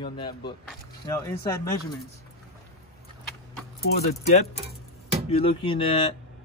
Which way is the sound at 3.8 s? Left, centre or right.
Left.